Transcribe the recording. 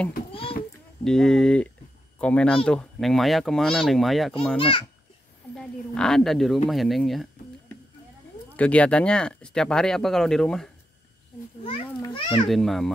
Di komenan tuh, Neng Maya kemana, Neng Maya kemana? Ada di rumah. Ada di rumah ya Neng ya. Kegiatannya setiap hari apa kalau di rumah? Bantuin mama. Bantuin mama.